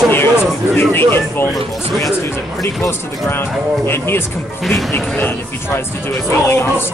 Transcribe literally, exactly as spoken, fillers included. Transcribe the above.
The air is completely invulnerable, so he has to use it pretty close to the ground, and he is completely committed if he tries to do it going off.